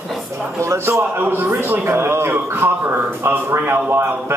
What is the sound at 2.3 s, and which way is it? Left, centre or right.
A man's voice, right.